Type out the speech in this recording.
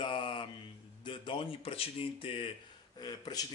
Da ogni precedente.